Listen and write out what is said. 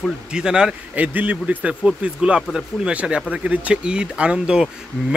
ফুল designer এই দিল্লি বুটিক্সের 4 পিসগুলো আপনাদের পূর্ণিমার শাড়ি আপনাদেরকে দিচ্ছে ঈদ আনন্দ।